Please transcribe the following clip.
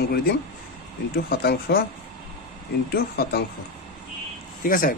কৰি দিম, ইনটু শতাংশ ইনটু শতাংশ, ঠিক আছে।